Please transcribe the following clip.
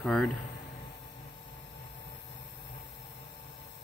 Card.